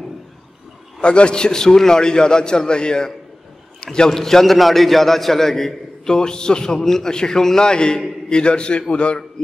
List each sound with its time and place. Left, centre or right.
1.0 s a man's voice: left